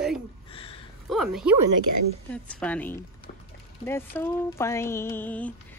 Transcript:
Oh, I'm a human again. That's funny. That's so funny.